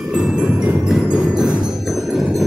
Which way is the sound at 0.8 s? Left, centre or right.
Centre.